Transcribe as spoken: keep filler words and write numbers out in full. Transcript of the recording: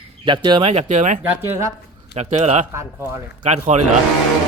อยากเจอไหมอยากเจอไหม อยากเจอครับ อยากเจอเหรอ การคอเลย การคอเลยเหรอ